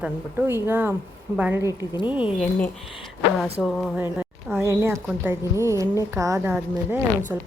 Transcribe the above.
ಅಂದ್ಬಿಟ್ಟು ಈಗ ಬಾಣಲೆ ಇಟ್ಟಿದ್ದೀನಿ. ಎಣ್ಣೆ, ಸೊ ಎಣ್ಣೆ ಹಾಕ್ಕೊತಾ ಇದ್ದೀನಿ. ಎಣ್ಣೆ ಕಾದಾದಮೇಲೆ ಒಂದು ಸ್ವಲ್ಪ.